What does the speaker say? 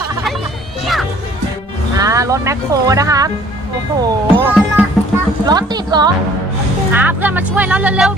รถแมคโครนะคะโอ้โห รถติดเหรอ เพื่อนมาช่วยแล้วเร็วๆ